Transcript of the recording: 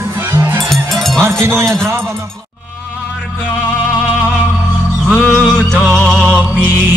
Martinuja draba na.